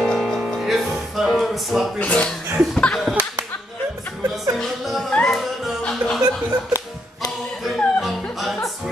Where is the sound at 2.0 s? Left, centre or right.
Centre.